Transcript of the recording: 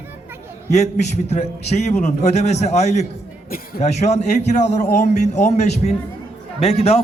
70 litre şeyi bunun ödemesi aylık. Ya şu an ev kiraları 10 bin, 15 bin, belki daha.